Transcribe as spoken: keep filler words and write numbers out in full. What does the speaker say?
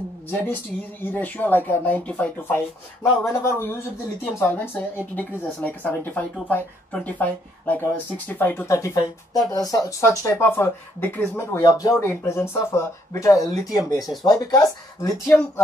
Z is to E, E ratio like uh, ninety-five to five. Now whenever we use the lithium solvents, uh, it decreases like seventy-five to five, twenty-five, like uh, sixty-five to thirty-five. That uh, su such type of uh, decreasement we observed in presence of uh, beta lithium bases. Why? Because lithium